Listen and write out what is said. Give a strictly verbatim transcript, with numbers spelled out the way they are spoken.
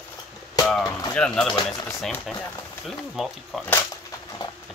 Um, we got another one. Is it the same thing? Yeah. Ooh, multi-cotton.